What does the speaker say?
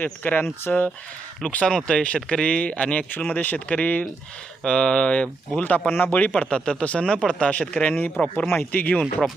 शेतकऱ्यांचं नुकसान होतं आहे. शेतकरी आणि ॲक्च्युअलमध्ये शेतकरी भूलतापांना बळी पडतात. तर तसं न पडता शेतकऱ्यांनी प्रॉपर माहिती घेऊन प्रॉपर.